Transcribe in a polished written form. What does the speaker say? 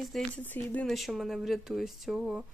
Здається, це єдине, що мене врятує з цього.